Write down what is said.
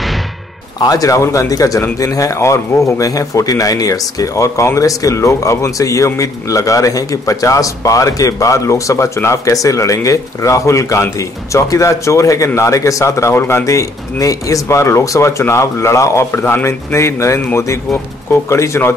आज राहुल गांधी का जन्मदिन है और वो हो गए हैं 49 इयर्स के, और कांग्रेस के लोग अब उनसे ये उम्मीद लगा रहे हैं कि 50 पार के बाद लोकसभा चुनाव कैसे लड़ेंगे राहुल गांधी। चौकीदार चोर है के नारे के साथ राहुल गांधी ने इस बार लोकसभा चुनाव लड़ा और प्रधानमंत्री नरेंद्र मोदी को कड़ी चुनौती।